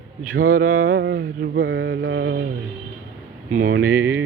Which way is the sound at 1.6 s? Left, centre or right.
Right.